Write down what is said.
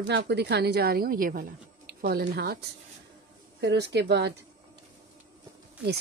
मैं आपको दिखाने जा रही हूँ ये वाला फॉलन हार्ट्स। फिर उसके बाद।